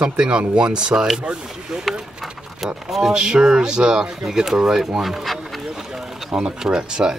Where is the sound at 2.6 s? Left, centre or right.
Centre.